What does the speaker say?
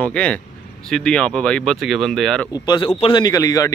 Okay सीधी यहाँ पे भाई बच गए बंदे यार, ऊपर से निकल गई गाड़ी।